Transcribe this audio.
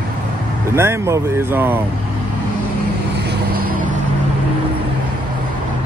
The name of it is.